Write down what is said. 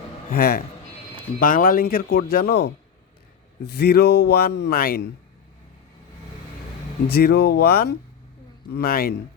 হ্যাঁ, বাংলা লিঙ্কের কোড জানো? 019, 019।